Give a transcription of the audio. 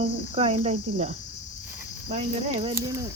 കായുണ്ടായിട്ടില്ല. ഭയങ്കര വലിയാണ്.